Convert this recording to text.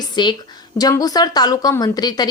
શેખ, જંબુસર તાલુકા મંત્રી તરીકે.